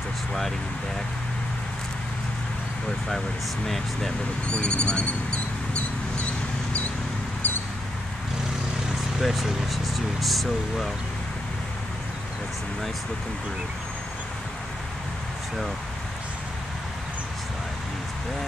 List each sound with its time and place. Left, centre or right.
3.6 s speech: centre
4.5 s speech: centre
5.8 s a sound: left
7.4 s mouse: left
9.2 s speech: centre